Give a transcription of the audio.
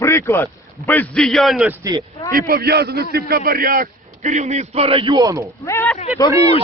Приклад бездіяльності і пов'язаності в хабарях керівництва району. Тому